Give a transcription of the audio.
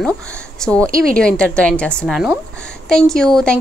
So ఈ video ఇంతటితో end చేస్తున్నాను. Thank you.